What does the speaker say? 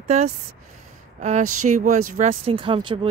This, she was resting comfortably.